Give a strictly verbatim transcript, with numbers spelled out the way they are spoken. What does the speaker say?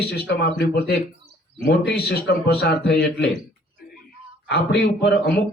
System આપણી ઉપરથી એક મોટી સિસ્ટમ પસાર થઈ એટલે આપણી ઉપર અમુક.